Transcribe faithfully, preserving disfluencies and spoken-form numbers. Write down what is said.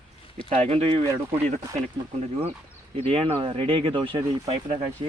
ಈ ತಾಗಿಂದು ಇವು ಎರಡು ಕೂಡಿ ಇದಕ್ಕೆ ಕನೆಕ್ಟ್ ಮಾಡ್ಕೊಂಡಿದ್ವಿ. ಇದೇನು ರೆಡಿ ಆಗಿದ್ದ ಔಷಧಿ ಈ ಪೈಪ್ದಾಗ ಹಾಕಿ.